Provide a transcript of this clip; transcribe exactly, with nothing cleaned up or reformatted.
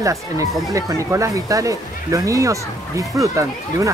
En el complejo Nicolás Vitale, los niños disfrutan de una